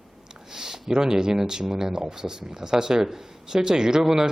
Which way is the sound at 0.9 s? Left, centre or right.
Right.